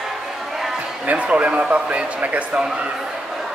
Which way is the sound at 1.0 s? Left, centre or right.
Right.